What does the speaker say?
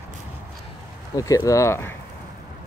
Look at that.